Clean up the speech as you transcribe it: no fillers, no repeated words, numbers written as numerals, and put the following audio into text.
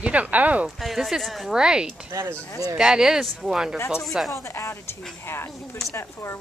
You don't, oh, this is great. That is very That is wonderful. That's what we call the attitude hat. You push that forward.